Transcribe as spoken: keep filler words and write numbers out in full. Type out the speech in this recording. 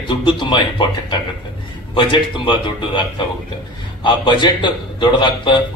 ದುಡ್ಡು ತುಂಬಾ ಇಂಪಾರ್ಟೆಂಟ್ ಆಗುತ್ತೆ, ಬಜೆಟ್ ತುಂಬಾ ದೊಡ್ಡದಾಗ್ತಾ ಹೋಗುತ್ತೆ. ಆ ಬಜೆಟ್ ದೊಡ್ಡದಾಗ್ತಾ.